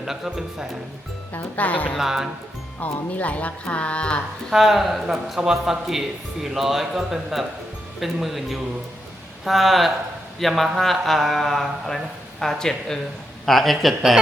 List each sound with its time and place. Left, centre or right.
0.3 s speech: centre
1.3 s speech: left
2.0 s speech: centre
2.8 s speech: left
4.5 s a man's voice: centre